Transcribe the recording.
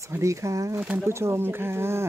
สวัสดีค่ะท่านผู้ชมค่ะ